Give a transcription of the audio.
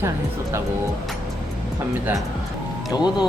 했었다고 합니다. 적어도.